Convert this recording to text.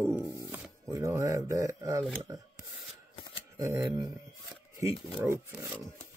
We don't have that Olivine. And Heat Rotom.